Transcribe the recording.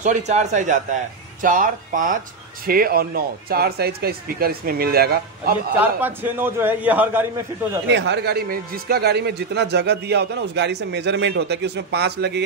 Sorry 4 size आता है, 4, 5, 6 और 9, 4 साइज का स्पीकर इसमें मिल जाएगा। अब 4, 5, 6, 9 जो है ये हर गाड़ी में फिट हो जाता है? नहीं, हर गाड़ी में, जिसका गाड़ी में जितना जगह दिया होता है ना उस गाड़ी से मेजरमेंट होता है कि उसमें 5 लगेगा।